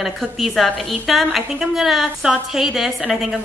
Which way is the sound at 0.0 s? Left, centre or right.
Centre.